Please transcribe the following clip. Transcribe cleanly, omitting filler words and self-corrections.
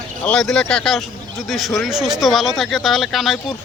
আল্লাহ দিলে কাকার যদি শরীর সুস্থ ভালো থাকে তাহলে কানাইপুর।